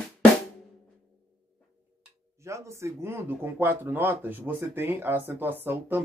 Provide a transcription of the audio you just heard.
Já no segundo, com quatro notas, você tem a acentuação também.